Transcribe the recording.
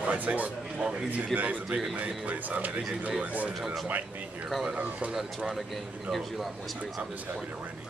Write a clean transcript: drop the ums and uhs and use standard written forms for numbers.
More. Either you give up a three or you give me an easy layup or a jump shot. Might be here, kind of like how we close out the Toronto game. It gives you a lot more space. I'm just happy that Randy.